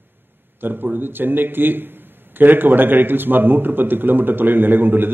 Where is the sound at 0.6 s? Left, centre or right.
Right.